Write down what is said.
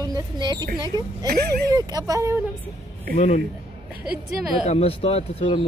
ሰውነትና የፊት ነገር እኔ በቃ ባሪያው ነፍሴ። ምኑን? እጅ በቃ መስተዋት ቶሎ።